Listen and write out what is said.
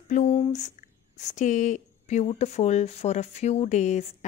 Blooms stay beautiful for a few days.